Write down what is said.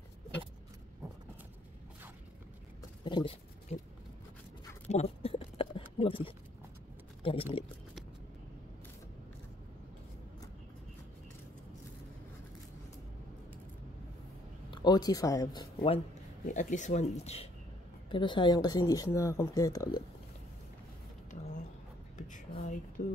OT5. One, at least one each. Pero sayang kasi hindi siya nakakompleto agad. We try to.